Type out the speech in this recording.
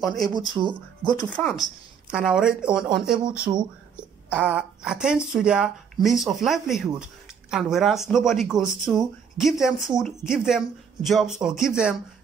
Unable to go to farms and are already unable to attend to their means of livelihood. And whereas nobody goes to give them food, give them jobs, or give them